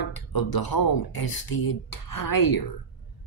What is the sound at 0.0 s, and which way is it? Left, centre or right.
Speech, left.